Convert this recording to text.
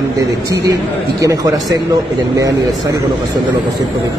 De Chile, y qué mejor hacerlo en el mes aniversario con ocasión de los 225.